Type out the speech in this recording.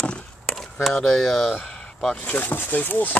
Found a box of Chesapeake Staples.